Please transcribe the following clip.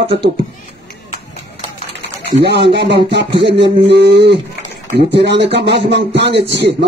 Misaotra tompoko. Ya, angamba ho tapitra zay ny amin'ny loterana ka mahazo magnontany atsika.